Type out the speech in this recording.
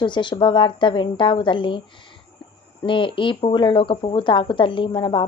చూసే శుభవార్త వింటావు తల్లి. ఈ పువ్వులలో ఒక పువ్వు తాకు తల్లి. మన బాబా.